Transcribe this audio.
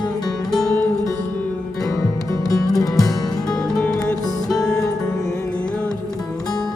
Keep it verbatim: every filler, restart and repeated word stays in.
Gözlüm, gönlüm hep seni arıyor.